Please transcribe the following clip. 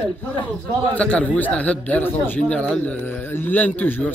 Taqerbust neɣ taddart en général, llan toujours.